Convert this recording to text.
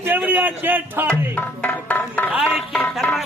தேவடியா கேட்டாரே. யாருக்கு தலைமகன்?